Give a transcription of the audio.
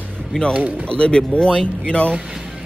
You know, a little bit more, you know.